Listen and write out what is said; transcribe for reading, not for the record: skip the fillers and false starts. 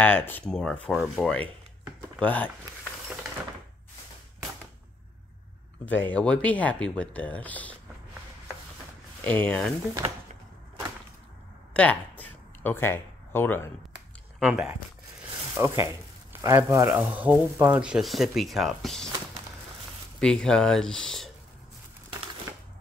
That's more for a boy. But Vea would be happy with this. And that. Okay, hold on. I'm back. Okay, I bought a whole bunch of sippy cups because